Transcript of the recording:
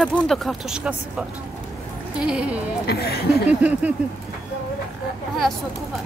Bunun da kartoşkası var. Hələ soku var.